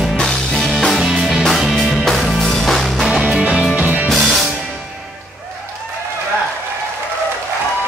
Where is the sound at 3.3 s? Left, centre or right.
Centre.